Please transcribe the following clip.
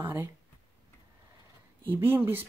I bimbi.